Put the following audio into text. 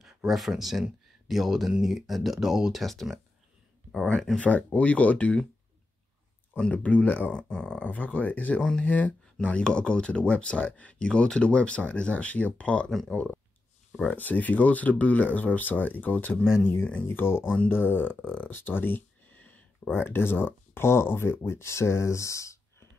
Referencing the Old and New, the Old Testament. All right. In fact, all you got to do on the blue letter, have I got it? Is it on here? No, you got to go to the website. You go to the website. There's actually a part. Let me hold on. Right. So if you go to the Blue Letters website, you go to menu and you go under study. Right. There's a part of it which says